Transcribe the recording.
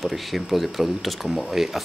Por ejemplo, de productos como